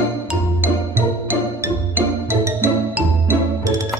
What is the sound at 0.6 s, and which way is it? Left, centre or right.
Music, right.